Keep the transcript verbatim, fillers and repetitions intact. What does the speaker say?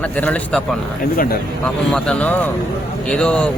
Journalist తప్పన్న. ఎందుకంటారు? పాపం అతను ఏదో.